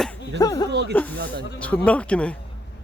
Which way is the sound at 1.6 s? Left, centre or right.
Centre.